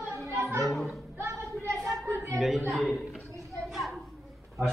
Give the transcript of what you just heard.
دیگه اینجا.